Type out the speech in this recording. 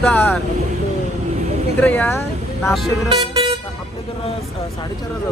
इकडे या ना आपल्याकडं. आपल्याकडं 4,500.